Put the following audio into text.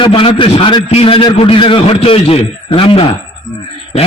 বানাতে 3500 কোটি টাকা খরচা হয়েছে রামদা।